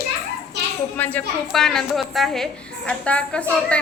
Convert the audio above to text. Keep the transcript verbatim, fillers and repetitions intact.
खूप म्हणजे खूप आनंद होत आहे. आता कसं होत आहे.